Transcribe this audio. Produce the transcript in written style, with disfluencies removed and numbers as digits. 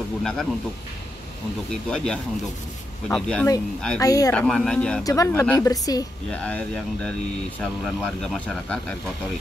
Gunakan untuk itu aja, untuk penyediaan air di taman aja. Cuman lebih bersih. Ya, air yang dari saluran warga masyarakat, air kotor.